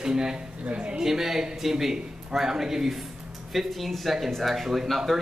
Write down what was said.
Team A? Team A, Team B. All right, I'm gonna give you 15 seconds actually, not 30.